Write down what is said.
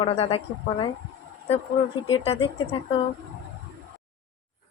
বড় দাদাকে পরায়। তো পুরো ভিডিওটা দেখতে থাকো।